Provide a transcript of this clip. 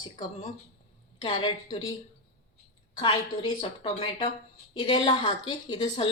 Capsicum, carrot ತುರಿ, ಕಾಯಿ ತುರಿ, ಸ್ವಲ್ಪ ಟೊಮೆಟೊ ಇದೆಲ್ಲ ಹಾಕಿ ಇದು ಸ್ವಲ್ಪ.